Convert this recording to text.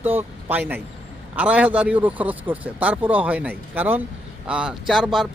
তো পায় নাই, 2500 ইউরো খরচ করছে, তারপরেও হয় নাই। কারণ চারবার।